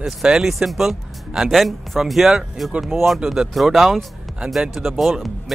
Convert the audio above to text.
It's fairly simple, and then from here you could move on to the throwdowns and then to the bowl.